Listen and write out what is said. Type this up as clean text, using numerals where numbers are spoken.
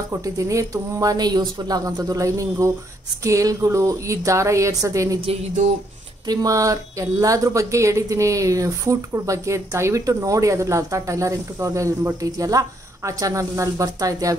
ಕೊಟ್ಟಿದ್ದೀನಿ. ತುಂಬಾ useful ಆಗೋಂಥದ್ದು. Lining, ಸ್ಕೇಲ್ಗಳು, ಈ ದಾರ ಏರ್ಸೋದೇನಿದೆಯೋ ಇದು, ಟ್ರಿಮ್ಮರ್ ಎಲ್ಲದ್ರ ಬಗ್ಗೆ ಹೇಳಿದ್ದೀನಿ. ಫೂಟ್ಗಳ ಬಗ್ಗೆ ದಯವಿಟ್ಟು ನೋಡಿ. ಅದು ಲಲಿತಾ ಟೈಲರಿಂಗ್ ಟ್ಯುಟೋರಿಯಲ್ ಅಂದ್ಬಿಟ್ಟು ಇದೆಯಲ್ಲ, ಆ ಚಾನಲ್ನಲ್ಲಿ ಬರ್ತಾ ಇದೆ.